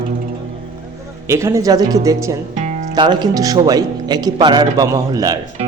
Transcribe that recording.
এখানে যাদেরকে দেখছেন তারা কিন্তু সবাই একই পাড়ার বা মহল্লার।